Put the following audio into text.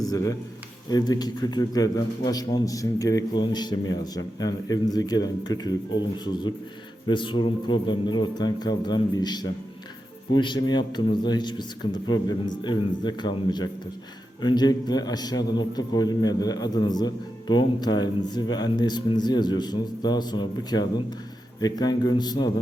Sizlere evdeki kötülüklerden ulaşmanız için gerekli olan işlemi yazacağım. Yani evinize gelen kötülük, olumsuzluk ve sorun problemleri ortadan kaldıran bir işlem. Bu işlemi yaptığımızda hiçbir sıkıntı probleminiz evinizde kalmayacaktır. Öncelikle aşağıda nokta koyduğum yerlere adınızı, doğum tarihinizi ve anne isminizi yazıyorsunuz. Daha sonra bu kağıdın ekran görüntüsünü alın.